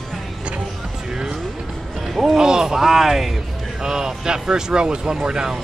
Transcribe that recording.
2. Ooh, 5. Oh, that first row was one more down.